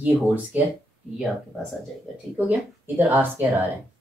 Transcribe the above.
ये whole square ये आपके पास आ जाएगा, ठीक हो गया। इधर are square आ रहा है।